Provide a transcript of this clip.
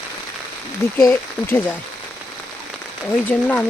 দিকে উঠে যায়। ওই জন্য আমি।